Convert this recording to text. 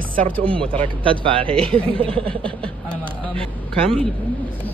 كسرت امه تراك بتدفع الحين. أنا ما كم؟